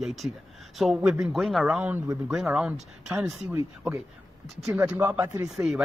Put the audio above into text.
Yaitika. So we've been going around trying to see kuti, okay, tingavabatsire sei.